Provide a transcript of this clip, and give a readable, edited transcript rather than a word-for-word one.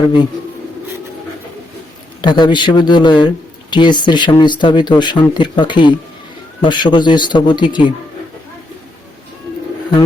ঢাকা বিশ্ববিদ্যালয়ের টিএসসির সামনে স্থাপিত শান্তির পাখি ভাস্কর্যের স্থপতি কে?